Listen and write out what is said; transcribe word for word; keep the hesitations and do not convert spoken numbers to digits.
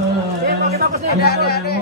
Oke, bagus nih.